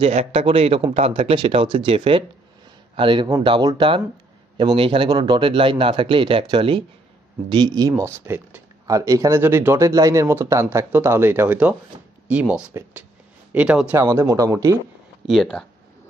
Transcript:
যে একটা করে এরকম টান থাকলে সেটা হচ্ছে জেফেট, আর এরকম ডাবল টান এবং এইখানে কোনো ডটেড লাইন না থাকলে এটা actually DE MOSFET. আর এখানে যদি ডটেড লাইনের মতো টান থাকতো তাহলে এটা হয়তো ই মসফেট। এটা হচ্ছে আমাদের মোটামুটি ইয়েটা।